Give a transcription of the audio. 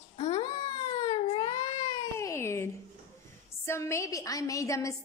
All right. So maybe I made a mistake.